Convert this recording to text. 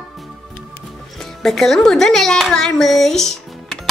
Bakalım burada neler varmış.